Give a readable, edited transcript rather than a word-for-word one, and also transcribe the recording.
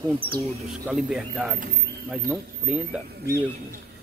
Com todos, com a liberdade, mas não prenda mesmo.